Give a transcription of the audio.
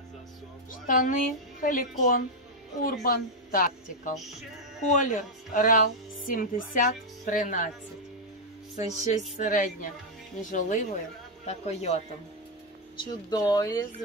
Штани Helikon Urban Tactical. Колір RAL 7013. Це щось середнє між оливою та койотом. Чудові.